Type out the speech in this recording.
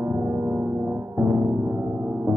(no speech)